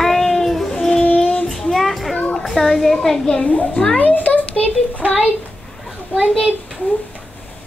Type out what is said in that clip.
I eat here and close it again. Why does baby cry when they poop?